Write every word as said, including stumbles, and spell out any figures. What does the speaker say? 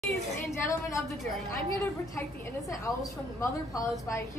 Ladies and gentlemen of the jury, I'm here to protect the innocent owls from Mother Paws by